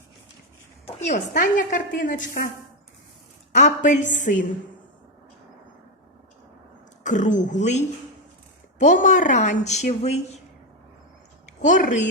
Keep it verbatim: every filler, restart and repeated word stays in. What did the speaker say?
І остання картиночка. Апельсин. Круглий, помаранчевий, коричневий.